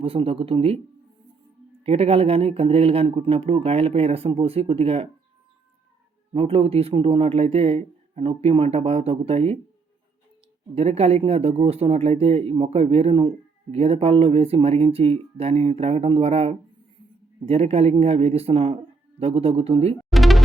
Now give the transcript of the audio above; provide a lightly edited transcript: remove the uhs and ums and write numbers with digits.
ఉబ్బసం తగ్గుతుంది. కీటకాలు కానీ కందిరీగలు కానీ కుట్టినప్పుడు గాయాలపై రసం పోసి కొద్దిగా నోట్లోకి తీసుకుంటూ ఉన్నట్లయితే నొప్పి, మంట బాగా తగ్గుతాయి. దీర్ఘకాలికంగా దగ్గు వస్తున్నట్లయితే ఈ మొక్క వేరును గేదె పాలలో వేసి మరిగించి దానిని త్రాగటం ద్వారా దీర్ఘకాలికంగా వేధిస్తున్న దగ్గు తగ్గుతుంది.